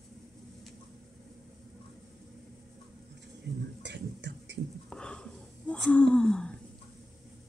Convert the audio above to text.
仲要唔停得添。哇！